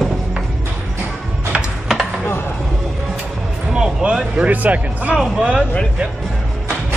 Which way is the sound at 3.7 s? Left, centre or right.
Centre.